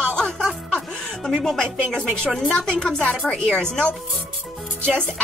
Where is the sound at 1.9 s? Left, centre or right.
Centre.